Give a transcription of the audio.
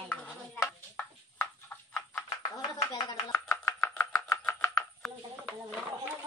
ସବୁ ପିଆଜ କାଟିଦେଲା।